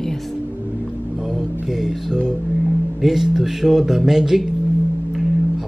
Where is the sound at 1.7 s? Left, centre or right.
Centre.